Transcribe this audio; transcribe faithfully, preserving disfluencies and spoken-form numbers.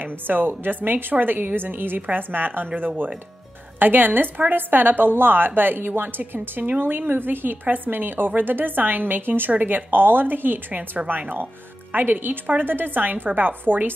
So just make sure that you use an EasyPress mat under the wood. Again, this part is sped up a lot, but you want to continually move the HeatPress Mini over the design, making sure to get all of the heat transfer vinyl. I did each part of the design for about forty